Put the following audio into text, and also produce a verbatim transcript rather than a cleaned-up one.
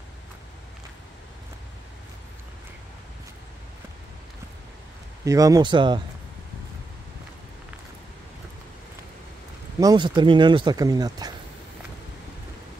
Y vamos a, vamos a terminar nuestra caminata.